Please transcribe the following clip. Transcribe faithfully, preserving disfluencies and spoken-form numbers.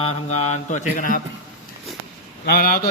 ทำการตรวจเช็คกันนะครับ เราเราตรวจ